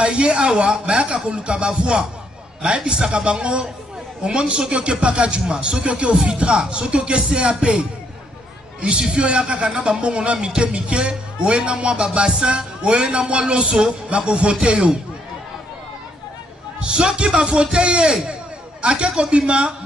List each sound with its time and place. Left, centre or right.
0.0 s speech: right
8.8 s speech: centre
14.0 s speech: right
16.8 s speech: right
18.3 s a sound: right
19.3 s speech: right